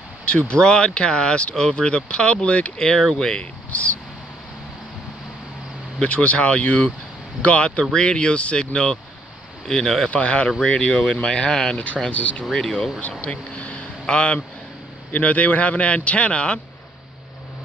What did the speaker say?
To broadcast over the public airwaves, which was how you got the radio signal. You know, if I had a radio in my hand, a transistor radio or something, you know, they would have an antenna.